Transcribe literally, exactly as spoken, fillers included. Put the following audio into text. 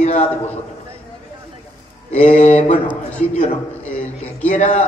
De vosotros. Eh, bueno, el sitio no. El que quiera.